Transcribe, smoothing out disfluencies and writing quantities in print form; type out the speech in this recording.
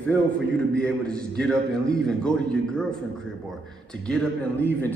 Feel for you to be able to just get up and leave and go to your girlfriend crib, or to get up and leave and